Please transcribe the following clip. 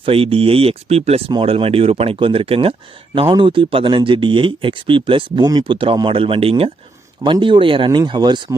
5 DI XP plus model வண்டி விற்பனைக்கு வந்திருக்குங்க. 415 DI XP plus Bhoomiputra model வண்டிங்க. வண்டியுடைய ரன்னிங் ஹவர்ஸ்.